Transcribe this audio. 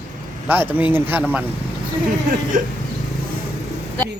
ได้แต่มีเงินค่าน้ำมัน